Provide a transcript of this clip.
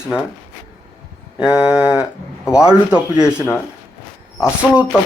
వాళ్ళు తప్పు చేసిన అసలు తప్పు.